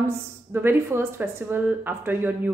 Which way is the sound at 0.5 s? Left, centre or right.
Right.